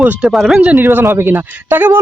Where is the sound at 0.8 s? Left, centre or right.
Right.